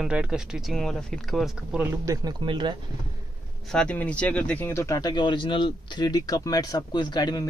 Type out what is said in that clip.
Ride का stitching वाला seat covers का पूरा लुक देखने को मिल रहा है। साथ ही में नीचे अगर देखेंगे तो टाटा के original 3D cup mats आपको इस गाड़ी में।